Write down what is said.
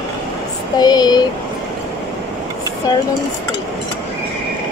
Steak. Sirloin steak.